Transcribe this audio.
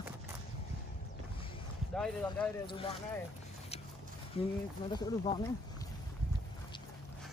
Đây đường mòn đây. Nhìn nó có chỗ đường mòn đấy.